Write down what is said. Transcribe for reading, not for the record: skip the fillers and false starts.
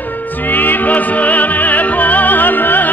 Tsi pa se ne poartã.